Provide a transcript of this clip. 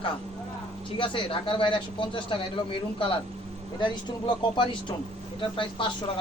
ঠিক আছে, ঢাকার বাইরে 150 টাকা। এটা হলো মেরুন কালার, এটার স্টোনগুলো কপার স্টোন, এটার প্রাইস 500 টাকা।